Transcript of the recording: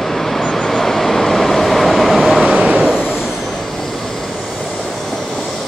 (no speech)